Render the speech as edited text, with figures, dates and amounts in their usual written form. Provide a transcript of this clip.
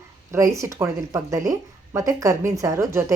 Rice ಇಟ್ಕೊಂಡಿದ್ದೀನಿ ಪಕ್ಕದಲ್ಲಿ, ಮತ್ತು ಕರ್ಮೀನು ಸಾರು ಜೊತೆ.